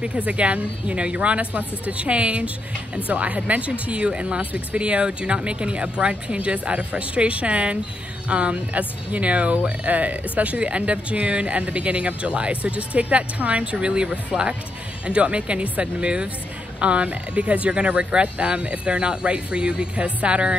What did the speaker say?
Because again, you know, Uranus wants us to change. And so I had mentioned to you in last week's video, do not make any abrupt changes out of frustration, as you know, especially the end of June and the beginning of July. So just take that time to really reflect and don't make any sudden moves, because you're going to regret them if they're not right for you, because Saturn